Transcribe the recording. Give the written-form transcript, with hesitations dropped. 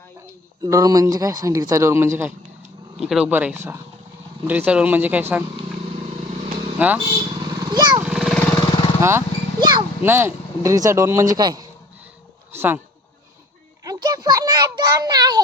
Door म्हणजे काय सांग. ड्रीचा डोर म्हणजे काय? इकडे उभं राहायचा. ड्रीचा डोर म्हणजे काय सांग. हा हा नाही, ड्रीचा डोन म्हणजे काय सांग. आमच्या फोनात दोन आहे.